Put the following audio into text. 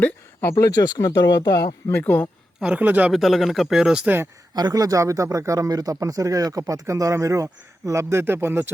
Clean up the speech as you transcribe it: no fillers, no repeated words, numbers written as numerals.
Apply చేసుకున్న తర్వాత మీకు అర్హుల జాబితాలో కనుక పేరు వస్తే అర్హుల జాబితా ప్రకారం మీరు తప్పనిసరిగా ఈ యొక్క పథకం ద్వారా మీరు లబ్ధి అయితే పొందొచ్చు.